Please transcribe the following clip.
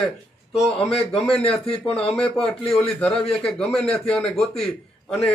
તો અમે ગમે ત્યાંથી પણ અમે પણ આટલી ઓલી ધરાવીએ કે ગમે ત્યાંથી અને ગોતી અને.